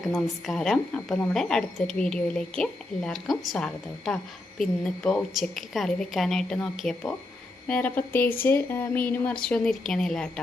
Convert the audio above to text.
നമസ്കാരം. അപ്പോൾ നമ്മുടെ അടുത്തൊരു വീഡിയോയിലേക്ക് എല്ലാവർക്കും സ്വാഗതം കേട്ടോ. അപ്പം ഇന്നിപ്പോൾ ഉച്ചയ്ക്ക് കറി വെക്കാനായിട്ട് നോക്കിയപ്പോൾ വേറെ പ്രത്യേകിച്ച് മീനും ഇറച്ചിയൊന്നും ഇരിക്കണില്ല കേട്ടോ.